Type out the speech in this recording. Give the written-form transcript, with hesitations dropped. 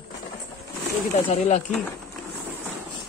Yuk kita cari lagi.